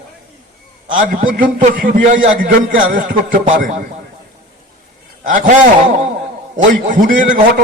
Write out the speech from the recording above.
আজ পর্যন্ত সিবিআই একজনকে অ্যারেস্ট করতে পারেনি। এখন ওই খুনের ঘটনা।